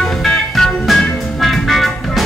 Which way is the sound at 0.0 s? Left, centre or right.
Centre.